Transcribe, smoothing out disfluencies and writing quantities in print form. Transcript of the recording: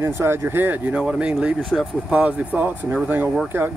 Inside your head, you know what I mean? Leave yourself with positive thoughts and everything will work out.